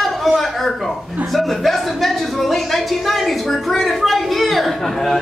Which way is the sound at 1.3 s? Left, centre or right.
Centre.